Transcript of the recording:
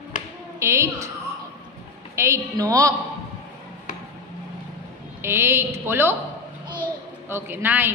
8, 8, no, 8 बोलो। Okay, 9.